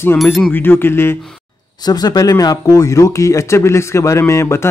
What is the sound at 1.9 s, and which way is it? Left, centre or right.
A man's voice, left.